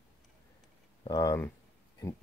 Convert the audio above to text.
In